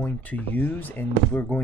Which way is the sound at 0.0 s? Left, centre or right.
Left.